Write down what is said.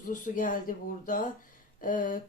Geldi burada.